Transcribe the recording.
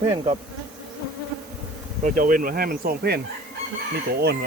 แผ่นครับ เราจะเว้นไว้ให้มันสองแผ่น นี่ตัวอ่อนครับ